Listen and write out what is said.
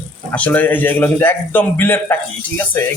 আসলে এই যে এগুলো কিন্তু একদম বিলের টাকি, ঠিক আছে?